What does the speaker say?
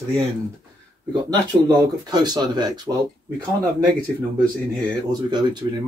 To the end. We've got natural log of cosine of x. Well, we can't have negative numbers in here, or as we go into an